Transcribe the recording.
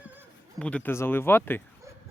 Будете заливати.